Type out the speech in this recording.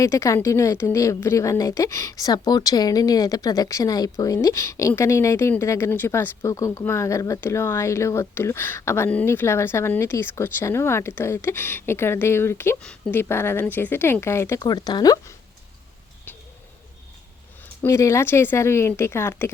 అయితే కంటిన్యూ అవుతుంది. Every one అయితే సపోర్ట్ చేయండి. నేనైతే ప్రదక్షిణ అయిపోయింది. ఇంకా నేనైతే ఇంటి దగ్గర నుంచి పసుపు, కుంకుమ, అగరబత్తులు, ఆయిల్, ఒత్తులు అవన్నీ, ఫ్లవర్స్ అవన్నీ తీసుకొచ్చాను. వాటితో అయితే ఇక్కడ దేవుడికి దీపారాధన చేసి టెంకాయ అయితే కొడతాను. మీరు ఎలా చేశారు ఏంటి కార్తీక?